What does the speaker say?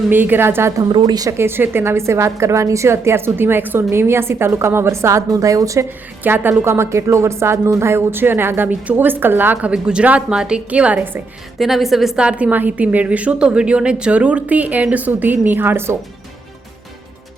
મેઘરાજા ધમરોળી શકે છે તેના વિશે વાત કરવાની છે. અત્યાર સુધીમાં 189 તાલુકામાં વરસાદ નોંધાયો છે. કયા તાલુકામાં કેટલો વરસાદ નોંધાયો છે અને આગામી 24 કલાક હવે ગુજરાત માટે કેવા રહેશે તેના વિશે વિસ્તારથી માહિતી મેળવીશું, તો વિડીયોને જરૂરથી એન્ડ સુધી નિહાળશો.